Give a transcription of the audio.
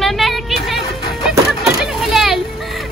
مالك كي جات خدمة بالحلال.